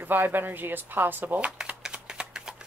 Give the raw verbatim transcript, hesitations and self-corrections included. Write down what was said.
Vibe energy as possible.